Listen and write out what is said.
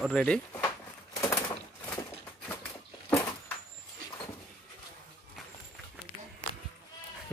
Ready.